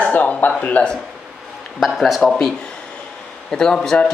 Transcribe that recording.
Dong, 14 gelas kopi. Itu kamu bisa.